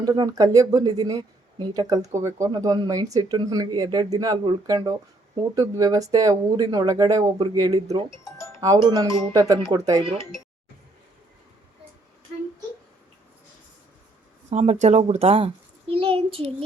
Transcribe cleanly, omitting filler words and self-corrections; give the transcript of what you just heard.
ಅಂದರೆ ನಾನು ಕಲಿಯೋಕೆ ಬಂದಿದ್ದೀನಿ, ನೀಟಾಗಿ ಕಲ್ತ್ಕೋಬೇಕು ಅನ್ನೋದು ಒಂದು ಮೈಂಡ್ ಸೆಟ್ಟು ನನಗೆ. ಎರಡೆರಡು ದಿನ ಅಲ್ಲಿ ಉಳ್ಕೊಂಡು ಊಟದ ವ್ಯವಸ್ಥೆ ಊರಿನ ಒಳಗಡೆ ಒಬ್ರಿಗೆ ಹೇಳಿದ್ರು, ಅವರು ನನಗೆ ಊಟ ತಂದು ಕೊಡ್ತಾಯಿದ್ರು. ಸಾಂಬಾರು ಚಲೋ ಬಿಡ್ತಾ? ಇಲ್ಲ, ಏನು ಚಿಲ್ಲಿ.